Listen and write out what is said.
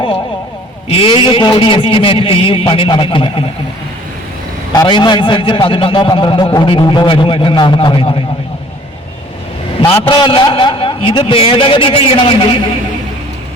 7 കോടി എസ്റ്റിമേറ്റിൽ ഈ പണി നടക്കില്ല. പറയുന്ന അനുസരിച്ച് 11-ഓ 12-ഓ കോടി രൂപ വരും എന്നാണ് പറയുന്നത്. മാത്രമല്ല, ഇത് ഭേദഗതി ചെയ്യണമെങ്കിൽ.